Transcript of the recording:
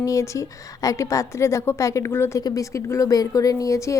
নিয়েছি। একটি পাত্রে দেখো প্যাকেটগুলো থেকে বিস্কিটগুলো বের করে নিয়েছি।